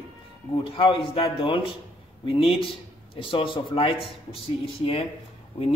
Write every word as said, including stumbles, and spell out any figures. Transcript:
Good. How is that done? We need a source of light. We see it here. We need